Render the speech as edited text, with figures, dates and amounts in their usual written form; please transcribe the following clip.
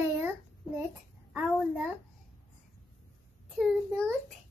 Met aula.